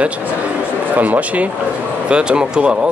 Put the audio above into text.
Von Moshi wird im Oktober.